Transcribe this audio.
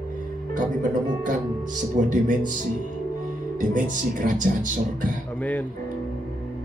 Kami menemukan sebuah dimensi, dimensi kerajaan sorga. Amin.